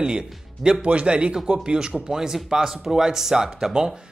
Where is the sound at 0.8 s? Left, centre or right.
Right.